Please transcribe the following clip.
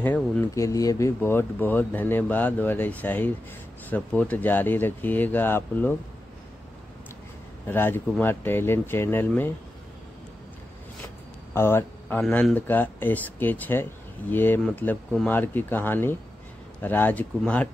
हैं, उनके लिए भी बहुत बहुत धन्यवाद। और ऐसा ही सपोर्ट जारी रखिएगा आप लोग राजकुमार टैलेंट चैनल में। और आनंद का स्केच है ये, मतलब कुमार की कहानी, राजकुमार।